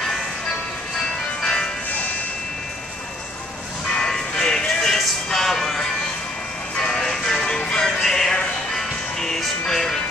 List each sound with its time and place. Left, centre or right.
1.4 s music: centre
3.9 s music: centre
6.8 s music: centre
8.0 s music: centre